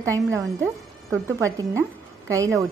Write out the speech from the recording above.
டைமில் வந்து தொட்டு பார்த்திங்கன்னா கையில்.